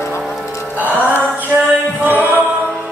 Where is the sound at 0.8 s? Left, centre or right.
Right.